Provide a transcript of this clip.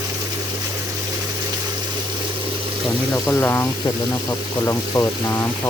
ตอนนี้เราก็ล้างเสร็จแล้วนะครับกำลังเปิดน้ำเข้า